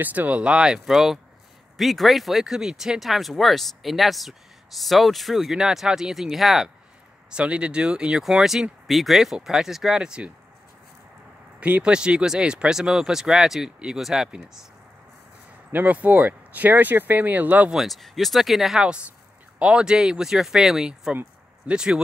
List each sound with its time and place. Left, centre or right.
0.0 s speech: right
0.7 s speech: centre
7.2 s speech: centre
11.6 s speech: centre
15.7 s speech: right
17.6 s speech: centre